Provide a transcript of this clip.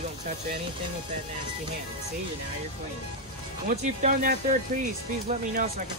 Don't touch anything with that nasty hand. See, now you're clean. Once you've done that third piece, please let me know so I can